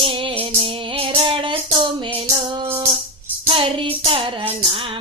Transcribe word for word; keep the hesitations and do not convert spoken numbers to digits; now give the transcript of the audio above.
એને રડતો મેલો. હરિ તારા નામ.